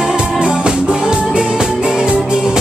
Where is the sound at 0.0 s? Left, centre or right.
Centre.